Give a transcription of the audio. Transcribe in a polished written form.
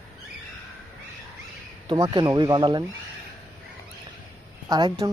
তোমাকে নবী বানালেন। আরেকজন।